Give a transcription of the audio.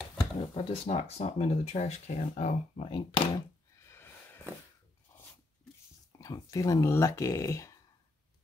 I just knocked something into the trash can. Oh, my ink pen. I'm feeling lucky.